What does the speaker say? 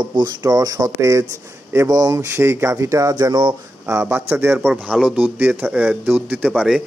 পুষ্ট, সতেজ এবং সেই গাভীটা যেন বাচ্চা দেওয়ার পর ভালো দুধ দিতে পারে।